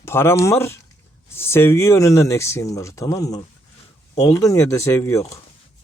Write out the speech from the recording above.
Param var, sevgi yönünden eksiğim var, tamam mı? Olduğun yerde sevgi yok.